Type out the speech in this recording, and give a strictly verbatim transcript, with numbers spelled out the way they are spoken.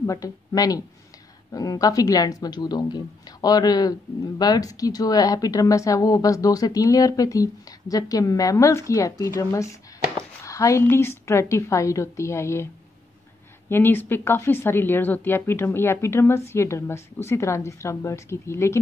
But many, काफ़ी glands मौजूद होंगे। और बर्ड्स की जो एपिडर्मिस है वो बस दो से तीन लेयर पे थी, जबकि मैमल्स की epidermis highly stratified होती है ये, यानी इस पर काफ़ी सारी लेयर्स होती है। एपिडर्म ये एपिडर्मिस, ये डर्मस, उसी तरह जिस तरह बर्ड्स की थी, लेकिन।